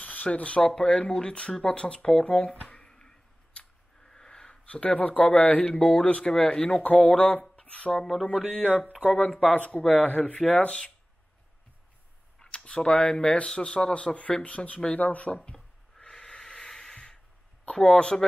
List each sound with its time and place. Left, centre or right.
0.0 s a sound: left
0.6 s speech: centre
2.7 s scissors: centre
5.8 s speech: centre
6.0 s speech: left
7.9 s a sound: centre
8.5 s speech: right
9.3 s speech: centre
12.4 s speech: left
15.5 s a sound: centre
17.6 s speech: centre